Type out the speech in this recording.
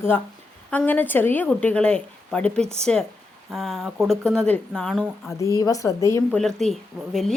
അങ്ങനെ ചെറിയ കുട്ടികളെ പഠിപ്പിച്ച് കൊടുക്കുന്നതിൽ നാണു അതീവ ശ്രദ്ധയും പുലർത്തി. വലിയ.